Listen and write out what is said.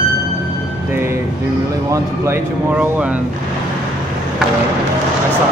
They really want to play tomorrow, and I